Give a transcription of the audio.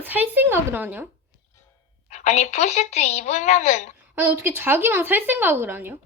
살 생각을 하냐? 아니, 풀세트 입으면은 아니, 어떻게 자기만 살 생각을 하냐?